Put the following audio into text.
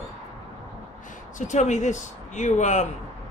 So tell me this, you.